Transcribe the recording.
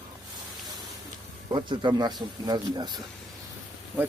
Оце там у нас м'ясо.